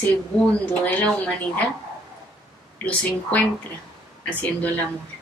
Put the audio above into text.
Segundo de la humanidad los encuentra haciendo el amor.